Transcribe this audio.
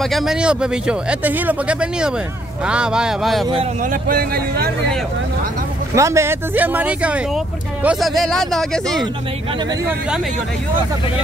¿Para qué han venido, pues, bicho? Este gilo, ¿por qué han venido, pues? Ah, vaya, vaya, pues. No le pueden ayudar, no, hombre, este sí es marica, ve. Cosas de él anda, ¿a que sí? La mexicana me dijo, ayúdame, yo le ayudo.